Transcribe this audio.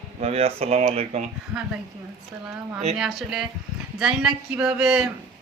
ভাবি, আসসালামু আলাইকুম। ওয়ালাইকুম আসসালাম। আমি আসলে জানি না কিভাবে।